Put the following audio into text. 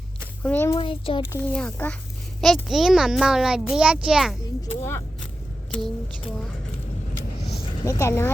Hôm nay mua cho đi nào có. Cái gì mà màu là đi á cha? Đi chúa. Đi chúa. Mấy cái nó.